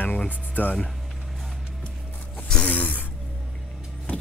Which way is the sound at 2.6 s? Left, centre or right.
Left.